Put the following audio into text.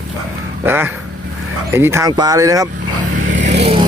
นะ ไอ้นี่ทางปลาเลยนะครับ